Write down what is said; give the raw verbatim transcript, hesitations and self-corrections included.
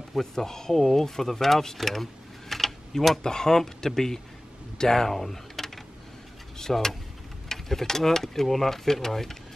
With the hole for the valve stem, you want the hump to be down. So if it's up, it will not fit right.